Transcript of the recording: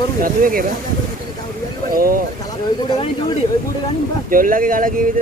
රතු එකේ බං. ඔව්. ඔය කූඩ ගනින් චූටි, ඔය කූඩ ගනින් බං. ජොල්ලගේ ගල ගිය.